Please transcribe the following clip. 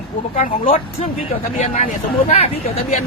อุปกรณ์ของรถซึ่งพี่จดทะเบียนมาเนี่ยสมมติว่าพี่จดทะเบียน